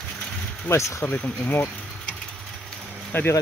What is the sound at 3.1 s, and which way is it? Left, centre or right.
Speech, left.